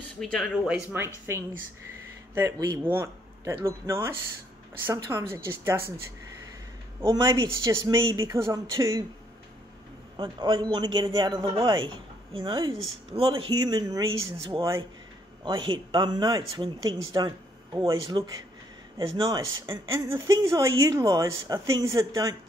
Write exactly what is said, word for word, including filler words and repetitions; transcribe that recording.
We don't always make things that we want that look nice. Sometimes it just doesn't. Or maybe it's just me because I'm too, I, I want to get it out of the way. You know, there's a lot of human reasons why I hit bum notes when things don't always look as nice. And, and the things I utilise are things that don't